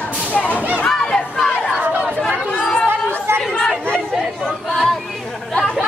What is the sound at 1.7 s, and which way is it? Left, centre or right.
Chatter, right.